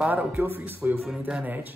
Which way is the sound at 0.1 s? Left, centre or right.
Right.